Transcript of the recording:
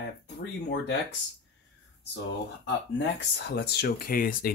I have three more decks. So up next, let's showcase a